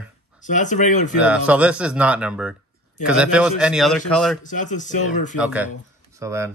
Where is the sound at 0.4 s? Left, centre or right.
Left.